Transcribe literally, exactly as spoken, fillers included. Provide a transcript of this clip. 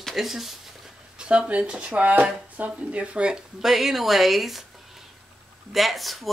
It's just something to try, something different. But anyways, that's what.